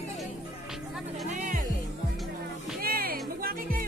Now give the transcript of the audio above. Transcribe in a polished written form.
Chanel. Eh, magwaki kayo.